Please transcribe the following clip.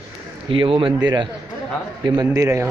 ये वो मंदिर है, ये मंदिर है यहाँ।